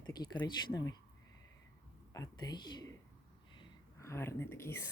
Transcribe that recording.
Такий коричневий, а той гарний такий.